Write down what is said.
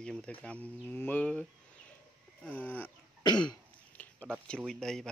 យើងមកធ្វើការមើលប្រដាប់ជ្រួយដី។